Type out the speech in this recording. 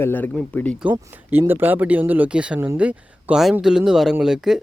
எல்லாருக்குமே பிடிக்கும். இந்த ப்ராப்பர்ட்டி வந்து லொக்கேஷன் வந்து கோயம்புத்தூர்லேருந்து வரவங்களுக்கு.